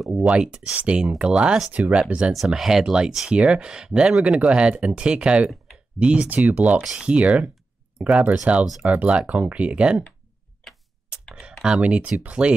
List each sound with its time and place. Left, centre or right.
0.0 s speech: centre
0.3 s speech: centre
1.7 s speech: right
2.3 s speech: centre
11.6 s speech: centre